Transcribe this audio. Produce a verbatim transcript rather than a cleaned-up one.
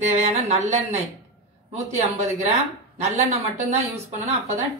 தேவையான நல்லெண்ணெய் நூற்றி ஐம்பது கிராம். நல்லெண்ணெய் மட்டும்தான் யூஸ் பண்ணணும், அப்போ தான்.